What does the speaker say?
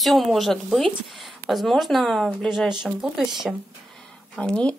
Все может быть. Возможно, в ближайшем будущем они